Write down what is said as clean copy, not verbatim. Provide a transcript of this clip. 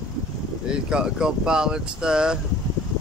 He's got a good balance there.